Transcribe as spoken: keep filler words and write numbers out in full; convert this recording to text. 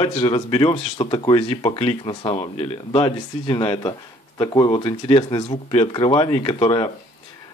Давайте же разберемся, что такое Zippo Click на самом деле. Да, действительно, это такой вот интересный звук при открывании, которая